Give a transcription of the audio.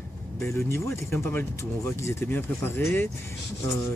Ben, le niveau était quand même pas mal du tout. On voit qu'ils étaient bien préparés.